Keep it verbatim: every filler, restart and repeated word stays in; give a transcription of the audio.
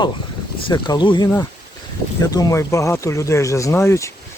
Це Калугіна. Я думаю, багато людей вже знають.